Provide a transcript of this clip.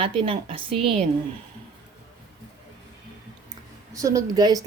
Natin ng asin. Sunod guys,